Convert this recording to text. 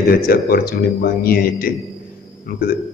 വെച്ചാൽ കുറച്ചും കൂടി ഭംഗിയായിട്ട് നമുക്കിത്.